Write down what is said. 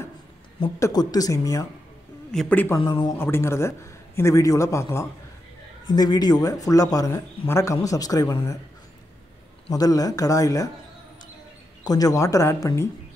முட்டை கொத்து சேமியா எப்படி பண்ணணும் அப்படிங்கிறத இந்த வீடியோவில் பார்க்கலாம். இந்த வீடியோவை ஃபுல்லாக பாருங்கள், மறக்காமல் சப்ஸ்கிரைப் பண்ணுங்கள். முதல்ல கடாயில் கொஞ்சம் வாட்டர் ஆட் பண்ணி.